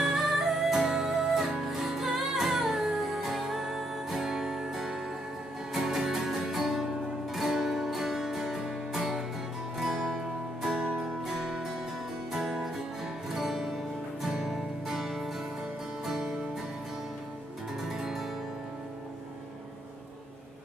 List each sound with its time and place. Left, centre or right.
0.0 s music: centre
10.8 s music: right
11.2 s music: centre
17.8 s music: centre